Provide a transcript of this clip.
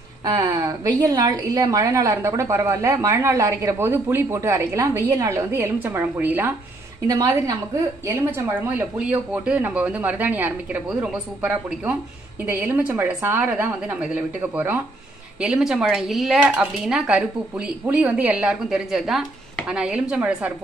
வெயில் நாள் இல்லை மழை நாளாக இருந்தால் கூட பரவாயில்ல, மழை நாளில் அரைக்கிற போது புளி போட்டு அரைக்கலாம். வெயில் நாளில் வந்து எலுமிச்சம்பழம் புழியலாம். இந்த மாதிரி நமக்கு எலுமிச்சம்பழமோ இல்லை புளியோ போட்டு நம்ம வந்து மருதாணி ஆரம்பிக்கிற போது ரொம்ப சூப்பராக பிடிக்கும். இந்த எலுமிச்சம்பழ சாறை தான் வந்து நம்ம இதில் விட்டுக்க போகிறோம். எலுமிச்சம்பழம் இல்லை அப்படின்னா கருப்பு புளி, புளி வந்து எல்லாருக்கும் தெரிஞ்சது தான். ஆனால் எலுமிச்சம்பழ சாறு.